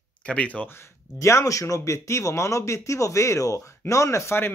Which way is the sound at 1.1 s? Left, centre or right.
Left.